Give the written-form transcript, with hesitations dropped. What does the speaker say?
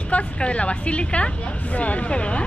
Acerca de la basílica. Sí. ¿Verdad?